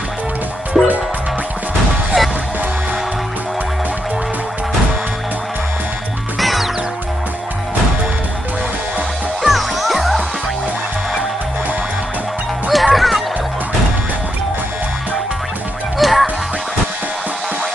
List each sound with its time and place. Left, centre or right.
0.8 s music: centre
2.1 s music: centre
6.4 s music: centre
9.4 s music: centre
12.6 s music: centre
16.0 s music: centre